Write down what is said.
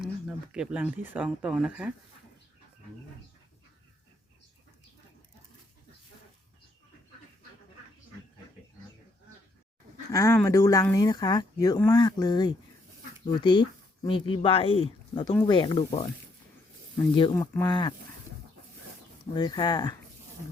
เราเก็บรังที่สองต่อนะคะ ไข่เป็ดทั้งนั้นเลย มาดูรังนี้นะคะ เยอะมากเลย ดูสิมีกี่ใบ เราต้องแหวกดูก่อน มันเยอะมากๆ เลยค่ะ